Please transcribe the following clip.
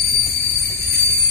(no speech)